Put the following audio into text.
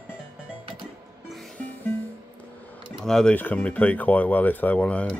I know these can repeat quite well if they want to.